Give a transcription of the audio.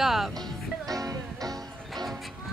Up.